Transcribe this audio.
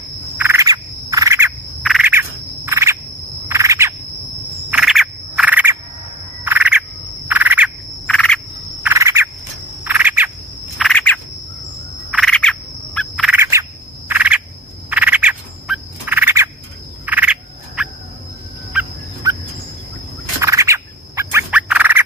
(no speech)